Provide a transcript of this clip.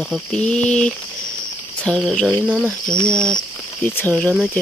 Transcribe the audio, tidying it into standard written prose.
Họ bị sợ rồi rồi nó nè, giống như bị sợ rồi nó.